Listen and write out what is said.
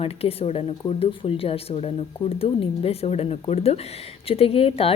ಮಡಿಕೆ ಸೋಡಾನು ಕುಡಿದು, full jar ಸೋಡಾನು ಕುಡಿದು, ನಿಂಬೆ ಸೋಡಾನು ಕುಡಿದು, ಜೊತೆಗೆ.